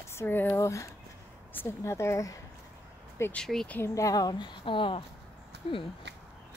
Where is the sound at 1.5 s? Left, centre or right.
Left.